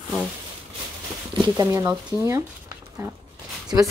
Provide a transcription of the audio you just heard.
Ó. Aqui tá minha notinha, tá? Se você